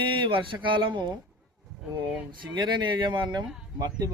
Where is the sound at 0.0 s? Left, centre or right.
Right.